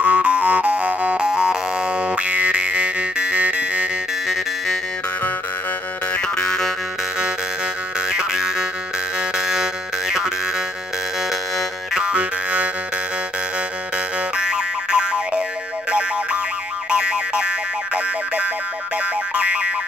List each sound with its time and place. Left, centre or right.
0.0 s music: right
1.2 s music: right
6.1 s music: left
8.1 s music: centre
9.4 s a sound: centre
11.9 s music: right
14.3 s boing: right
16.9 s music: right
19.3 s boing: right